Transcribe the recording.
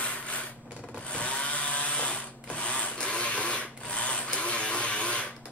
(no speech)